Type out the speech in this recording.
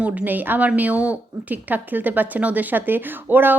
Mood নেই। আমার মেয়েও ঠিকঠাক খেলতে পারছে না ওদের সাথে, ওরাও।